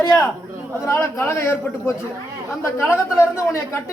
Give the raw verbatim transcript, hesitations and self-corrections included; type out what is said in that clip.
சரியா? அதனால கலகம் ஏற்பட்டு போச்சு. அந்த கலகத்துல இருந்து உன்னை கட்டி.